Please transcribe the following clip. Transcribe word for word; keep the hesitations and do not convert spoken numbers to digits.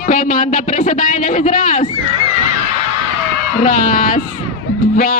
Команда присідає десять раз. Раз, два.